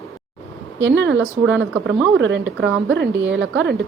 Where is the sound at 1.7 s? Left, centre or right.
Centre.